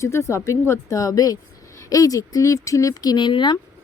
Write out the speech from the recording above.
তো শপিং করতে হবে। এই যে ক্লিপ ঠিলিপ কিনে নিলাম।